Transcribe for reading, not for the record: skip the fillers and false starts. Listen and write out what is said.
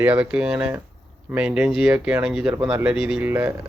മര്യാദയ്ക്ക് ഇങ്ങനെ മെയിൻറ്റെയിൻ ചെയ്യുകയൊക്കെ ആണെങ്കിൽ ചിലപ്പോൾ നല്ല രീതിയിലുള്ള.